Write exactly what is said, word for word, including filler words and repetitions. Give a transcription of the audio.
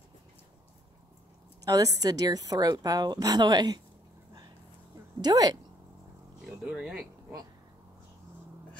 Oh, this is a deer throat, by, by the way. Do it. You gonna do it or you ain't? Come on.